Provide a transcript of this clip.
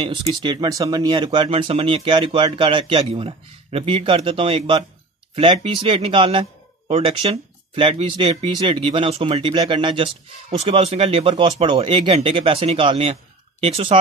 उसकी स्टेटमेंट समझनी है, रिक्वायरमेंट समझनी है, क्या रिक्वायर्ड कर रहा है, क्या गिवन है। रिपीट कर देता हूँ एक बार। Flat piece rate निकालना है, production flat piece rate, piece rate given है, उसको मल्टीप्लाई करना है जस्ट। उसके बाद उसने कहा labour cost per hour, एक घंटे के पैसे निकालने हैं। 160।